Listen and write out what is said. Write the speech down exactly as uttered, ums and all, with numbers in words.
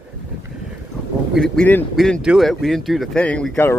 We, we didn't we didn't do it. We didn't do the thing. We got a